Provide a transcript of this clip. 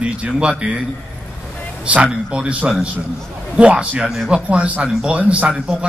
年前我伫三重埔咧选的时阵，我是按呢，我看彼三重埔，三重埔。